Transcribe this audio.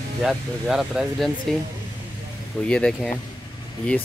ज़ियारत रेजिडेंसी। तो ये देखें ये।